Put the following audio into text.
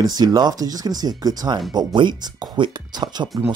You're gonna see laughter, you're just gonna see a good time. But wait, quick touch up, we must.